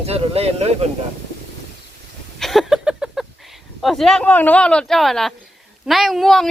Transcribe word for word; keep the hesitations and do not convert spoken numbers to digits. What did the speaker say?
ใช่รถเล่นเลยเพิ่นก็ โอ้เสียงม่วงนะว่ารถเจ้าน่ะ นายม่วง.